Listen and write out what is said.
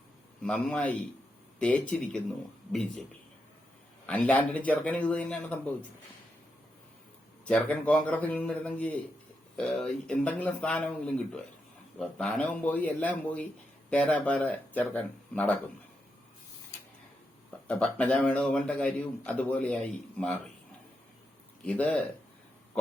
നന്നായി തേച്ചിരിക്കുന്നു BJP. Anil Antony ചെറുക്കന് ഇത് തന്നെയാണ് സംഭവിച്ചത്. ചെറുക്കൻ കോൺഗ്രസിൽ നിന്നിരുന്നെങ്കിൽ എന്തെങ്കിലും സ്ഥാനമെങ്കിലും കിട്ടുമായിരുന്നു. സ്ഥാനവും പോയി, എല്ലാം പോയി, തേരാപ്പാര ചെറുക്കൻ നടക്കുന്നു. പത്മജ വേണുഗോപാലിന്റെ കാര്യവും അതുപോലെയായി മാറി. ഇത്.